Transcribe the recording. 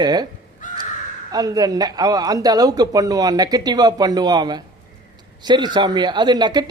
அந்த அளவுக்கு பண்ணுவான், நெகட்டிவாக பண்ணுவான் அவன். சரி சாமி, அது நெகட்டிவ்.